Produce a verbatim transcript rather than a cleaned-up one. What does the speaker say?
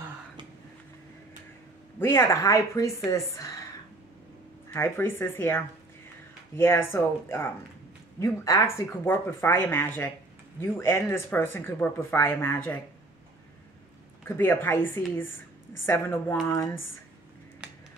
We have the High Priestess. High Priestess here. Yeah, so um, you actually could work with fire magic. You and this person could work with fire magic. Could be a Pisces, Seven of Wands.